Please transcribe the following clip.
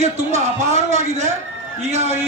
ತುಂಬಾ ಅಪಾರವಾಗಿದೆ. ಈಗ.